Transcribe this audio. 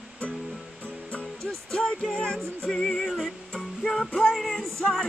Just take your hands and feel it. Feel the pain inside.